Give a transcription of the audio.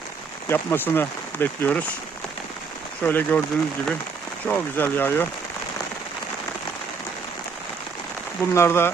Yapmasını bekliyoruz. Şöyle gördüğünüz gibi çok güzel yağıyor. Bunlar da